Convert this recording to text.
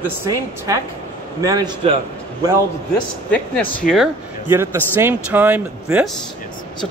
The same tech managed to weld this thickness here, yet at the same time this? Yes. So